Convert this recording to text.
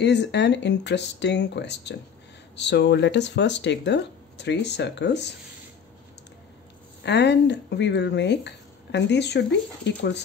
Is an interesting question. So let us first take the three circles and we will make, and these should be equal.